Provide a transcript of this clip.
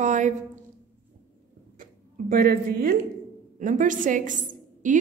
5, Brazil. Number 6.